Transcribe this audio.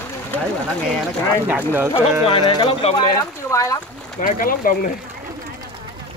Đấy mà nó nghe nó cảm nhận được. Cá lóc ngoài này, cá lóc đồng này. Chưa bay lắm. Này cá lóc đồng này.